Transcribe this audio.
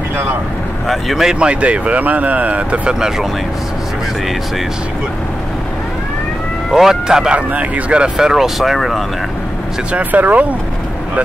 Mille à l'heure. You made my day. Vraiment, là, t'as fait ma journée. Écoute. Oh, tabarnak, he's got a federal siren on there. C'est-tu un federal? Le